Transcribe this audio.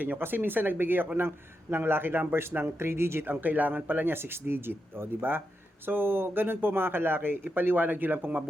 Inyo. Kasi minsan nagbigay ako ng lucky numbers ng 3 digit, ang kailangan pala niya 6 digit, o di ba? So, ganun po mga kalaki, ipaliwanag niyo lang pong mabuti.